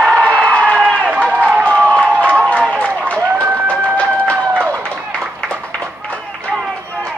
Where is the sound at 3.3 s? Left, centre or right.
Right.